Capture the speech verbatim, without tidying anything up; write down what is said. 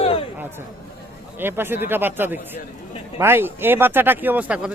আচ্ছা, এই পাশে দুটা বাচ্চা দেখছি। ভাই, এই বাচ্চাটা কি অবস্থা, কত?